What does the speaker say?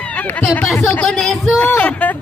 ¿Qué pasó con eso?